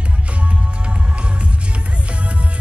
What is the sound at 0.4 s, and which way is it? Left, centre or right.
Music, right.